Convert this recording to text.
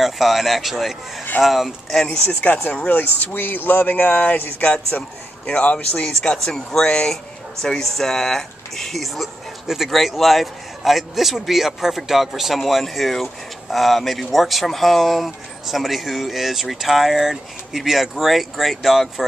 Marathon, actually. And he's just got some really sweet, loving eyes. He's got some, you know, obviously he's got some gray, so he's lived a great life. This would be a perfect dog for someone who maybe works from home, somebody who is retired. He'd be a great, great dog for